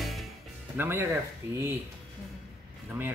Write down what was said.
Namanya Refti. Namanya.